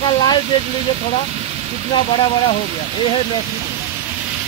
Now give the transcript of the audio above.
Live देख लीजिए थोड़ा कितना बड़ा बड़ा हो गया। ये है मैक्सिको।